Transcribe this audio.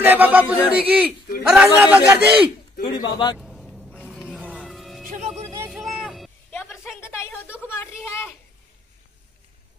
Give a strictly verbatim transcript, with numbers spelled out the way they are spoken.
बाबा बुजुर्गी की आराधना बंद कर दी। बाबा क्षमा गुरुदेव क्षमा, यहाँ पर संगत आई हो, दुख बांट रही है।